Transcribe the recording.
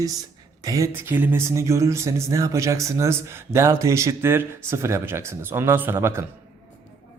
Teğet kelimesini görürseniz ne yapacaksınız? Delta eşittir 0 yapacaksınız. Ondan sonra bakın.